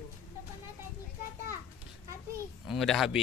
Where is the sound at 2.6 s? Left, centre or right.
Centre.